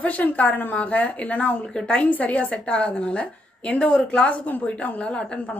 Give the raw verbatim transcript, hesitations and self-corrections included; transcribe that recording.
Profession காரணமாக இல்லைன்னா அவங்களுக்கு டைம் சரியாக செட் ஆகாதனால எந்த ஒரு கிளாஸுக்கும் போயிட்டு அவங்களால அட்டன் பண்ண.